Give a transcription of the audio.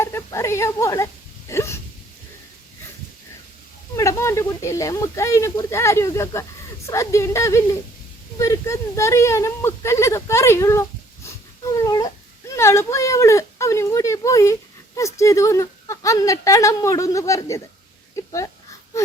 പറയാ മോളെ, നമ്മുടെ മോന്റെ കുട്ടിയല്ലേ, നമുക്ക് അതിനെ കുറിച്ച് ആരോഗ്യമൊക്കെ ശ്രദ്ധയുണ്ടാവില്ലേ? ഇവർക്ക് എന്തറിയാനും നമുക്കല്ലേ ഇതൊക്കെ അറിയുള്ളൂ. അവളോട് ഇന്നാള് പോയി, അവള് അവനും കൂടി പോയി ടെസ്റ്റ് ചെയ്ത് വന്നു. എന്നിട്ടാണ് അമ്മോടൊന്ന് പറഞ്ഞത്. ഇപ്പൊ.